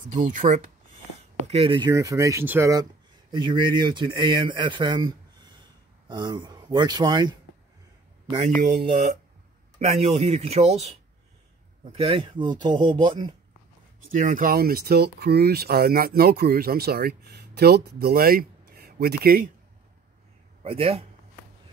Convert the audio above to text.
Dual trip. Okay, there's your information set up. There's your radio. It's an AM, FM. Works fine. Manual heater controls. Okay, little tow hold button. Steering column is tilt, cruise, no cruise, I'm sorry. Tilt, delay with the key. Right there.